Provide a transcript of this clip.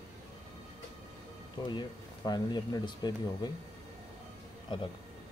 तो ये फाइनली अपनी डिस्प्ले भी हो गई अलग।